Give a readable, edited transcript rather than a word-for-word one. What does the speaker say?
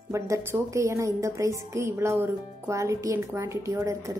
But that's okay, ஏன்னா இந்த ப்ரைஸ்க்கு இவ்வளோ ஒரு குவாலிட்டி அண்ட் குவான்டிட்டியோடு இருக்கிறது.